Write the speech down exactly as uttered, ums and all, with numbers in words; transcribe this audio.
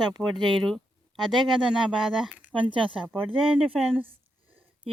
Support చేయరు, అదే కదా నా బాధ. కొంచెం సపోర్ట్ చేయండి ఫ్రెండ్స్.